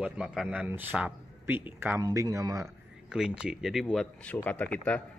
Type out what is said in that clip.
Buat makanan sapi, kambing sama kelinci. Jadi buat sulcata kita